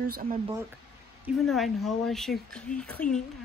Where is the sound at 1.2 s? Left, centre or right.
Centre.